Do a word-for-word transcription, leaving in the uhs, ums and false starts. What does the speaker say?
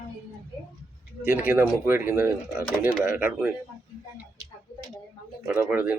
తిని కింద ముక్కు పెట్టి కింద తిని. కడుపు పడపడ తిను.